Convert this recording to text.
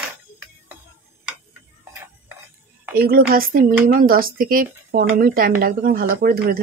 এইগুলো ভাজতে মিনিমাম 10 থেকে 15 মিনিট টাইম লাগবে, কারণ ভালো করে ধরে ধরে।